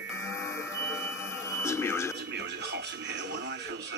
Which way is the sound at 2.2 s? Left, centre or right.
Right.